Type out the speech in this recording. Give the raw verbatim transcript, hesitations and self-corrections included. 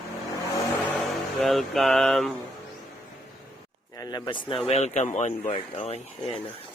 Welcome. Lalabas na welcome on board. Okay, ayan o.